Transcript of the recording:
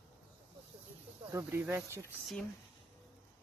Добрий вечір всім.